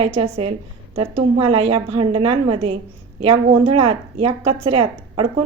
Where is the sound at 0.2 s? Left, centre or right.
Right.